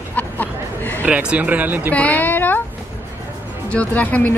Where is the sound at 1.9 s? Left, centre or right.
Left.